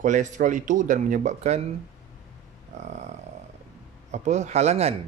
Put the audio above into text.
Kolesterol itu dan menyebabkan halangan.